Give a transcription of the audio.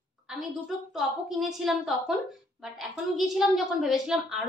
আমি দুটো টপও কিনেছিলাম তখন, বাট এখন গিয়েছিলাম যখন ভেবেছিলাম আরও।